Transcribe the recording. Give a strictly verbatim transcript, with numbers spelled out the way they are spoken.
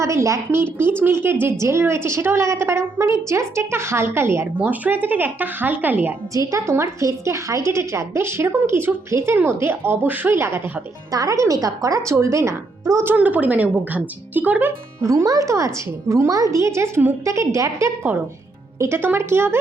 ল্যাকমের pitch মিল্কের যে jail রয়েছে সেটাও লাগাতে পারো। মানে জাস্ট একটা হালকা লেয়ার, ময়শ্চারাইজারের একটা হালকা লেয়ার, যেটা তোমার ফেসকে হাইড্রেটেড রাখবে, সেরকম কিছু ফেসের মধ্যে অবশ্যই লাগাতে হবে। তার আগে মেকআপ করা চলবে না। প্রচণ্ড পরিমাণে বুক ঘামছে, কি করবে? রুমাল তো আছে, রুমাল দিয়ে জাস্ট মুখটাকে ড্যাব ড্যাব করো। এটা তোমার কি হবে?